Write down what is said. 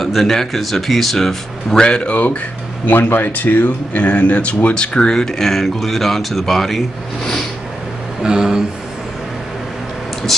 The neck is a piece of red oak, 1x2, and it's wood screwed and glued onto the body. It's